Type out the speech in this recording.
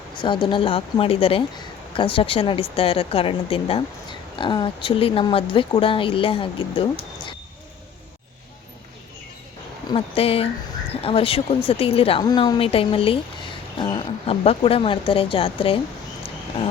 So ಅದನ್ನು lock ಮಾಡಿದ್ದಾರೆ construction ನಡೆಸ್ತಾ ಇರೋ ಕಾರಣದಿಂದ. ಆ್ಯಕ್ಚುಲಿ ನಮ್ಮ ಮದುವೆ ಕೂಡ ಇಲ್ಲೇ ಆಗಿದ್ದು. ಮತ್ತು ವರ್ಷಕ್ಕೊಂದು ಸತಿ ಇಲ್ಲಿ ರಾಮನವಮಿ ಟೈಮಲ್ಲಿ ಹಬ್ಬ ಕೂಡ ಮಾಡ್ತಾರೆ, ಜಾತ್ರೆ.